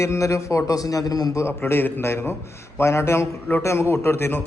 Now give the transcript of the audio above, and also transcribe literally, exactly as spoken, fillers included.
ഇരുന്നൊരു photos ഞാൻ അതിന് മുമ്പ് അപ്ലോഡ് ചെയ്തിട്ടുണ്ടായിരുന്നു. വയനാട്ടിലോട്ട് നമുക്ക് വിട്ടുകൊടുത്തിരുന്നു.